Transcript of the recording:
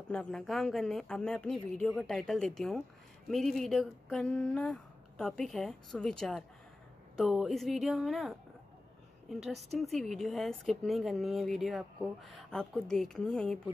अपना अपना काम करने। अब मैं अपनी वीडियो का टाइटल देती हूँ। मेरी वीडियो का ना टॉपिक है सुविचार। तो इस वीडियो में ना इंटरेस्टिंग सी वीडियो है, स्किप नहीं करनी है वीडियो, आपको देखनी है ये पूरी।